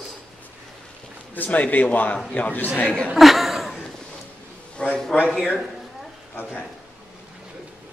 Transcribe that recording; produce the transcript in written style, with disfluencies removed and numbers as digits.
This may be a while. Y'all just hang out. Right here? Okay.